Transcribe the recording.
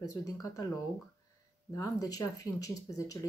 Prețul din catalog, da? Deci ea fiind 15 lei.